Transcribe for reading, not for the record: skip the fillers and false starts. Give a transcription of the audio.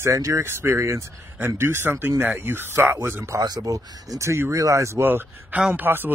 Your experience and do something that you thought was impossible until you realize, well, how impossible